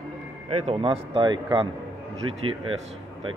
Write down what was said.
Это у нас Taycan GTS.